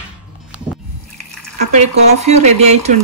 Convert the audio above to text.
അപ്പോഴേ coffee ready ആയിട്ടുണ്ട്.